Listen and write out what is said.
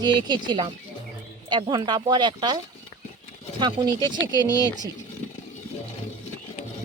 রেখেছিলাম। 1 ঘন্টা পর একটা ছাঁকুনিতে ছেঁকে নিয়েছি।